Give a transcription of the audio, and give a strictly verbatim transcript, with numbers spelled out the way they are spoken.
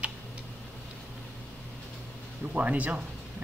요거 아니죠?